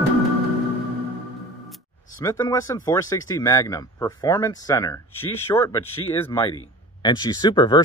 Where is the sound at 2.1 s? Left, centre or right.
Centre.